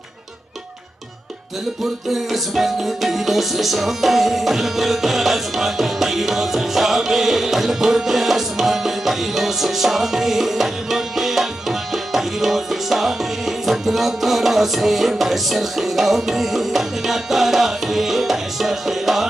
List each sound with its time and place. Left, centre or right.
2.0 s music: centre